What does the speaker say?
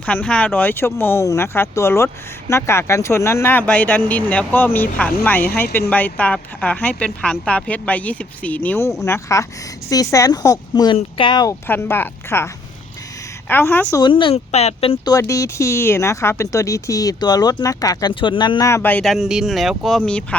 1,500 ชั่วโมงนะคะ ตัวรถหน้ากากกันชนด้านหน้าใบดันดิน แล้วก็มีผานใหม่ให้เป็นใบตาให้เป็นผานตาเพชรใบ 24 นิ้วนะคะ 469,000 บาทค่ะ L5018 เป็นตัว DT นะคะ เป็นตัว DT ตัวรถหน้ากากกันชนด้านหน้าใบดันดิน แล้วก็มีผ